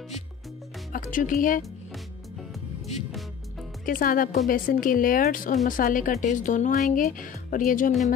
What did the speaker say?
पक चुकी है। इसके साथ आपको बेसन की लेयर्स और मसाले का टेस्ट दोनों आएंगे। और ये जो हमने